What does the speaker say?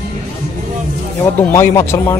ये वो धुम्मा की मच्छर मारने।